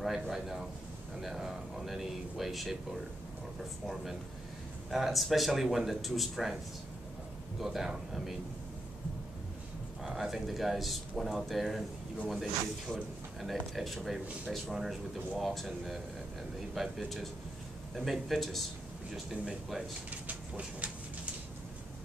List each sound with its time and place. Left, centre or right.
0.0 s speech: centre
3.8 s speech: centre
7.6 s speech: centre
10.0 s speech: centre
20.1 s a sound: right